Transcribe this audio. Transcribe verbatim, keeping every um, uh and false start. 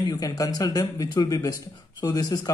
You can consult them which will be best. So this is.